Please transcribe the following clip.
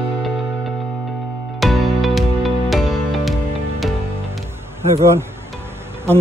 Hi everyone, on